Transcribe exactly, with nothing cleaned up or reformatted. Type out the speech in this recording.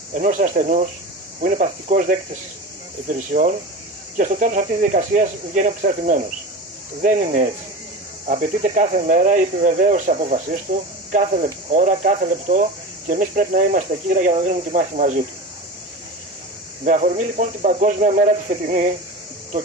Ενός ασθενούς που είναι παθητικός δέκτης υπηρεσιών και στο τέλος αυτής της διαδικασίας βγαίνει απεξαρτημένος. Δεν είναι έτσι. Απαιτείται κάθε μέρα η επιβεβαίωση της απόφασής του, κάθε ώρα, κάθε λεπτό, και εμείς πρέπει να είμαστε εκεί για να δίνουμε τη μάχη μαζί του. Με αφορμή λοιπόν την Παγκόσμια Μέρα τη φετινή, το